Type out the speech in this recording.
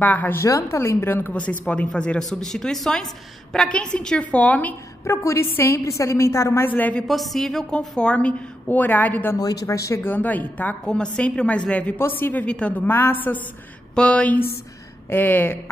Barra janta, lembrando que vocês podem fazer as substituições. Para quem sentir fome, procure sempre se alimentar o mais leve possível, conforme o horário da noite vai chegando aí, tá? Coma sempre o mais leve possível, evitando massas, pães,